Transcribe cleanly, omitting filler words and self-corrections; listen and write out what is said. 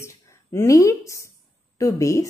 Needs to be